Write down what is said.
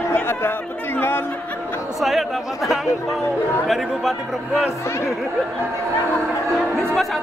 Ada pecingan. Saya dapat angpau dari Bupati Brebes. Ini cuma.